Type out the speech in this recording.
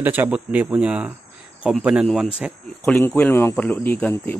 Ada cabut dia punya komponen one set. Cooling coil memang perlu diganti.